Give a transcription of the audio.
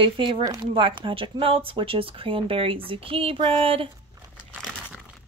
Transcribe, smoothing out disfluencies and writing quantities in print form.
A favorite from Black Magic Melts, which is cranberry zucchini bread.